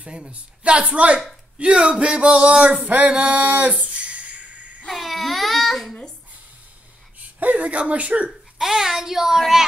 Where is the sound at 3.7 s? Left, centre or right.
Right.